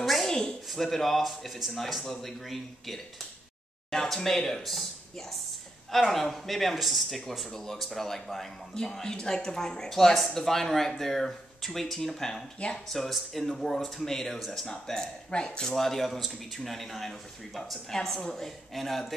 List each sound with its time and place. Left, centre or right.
0.0 s a sound: centre
0.3 s a sound: centre
0.7 s speech: centre
5.9 s speech: centre
15.3 s speech: left
15.7 s speech: centre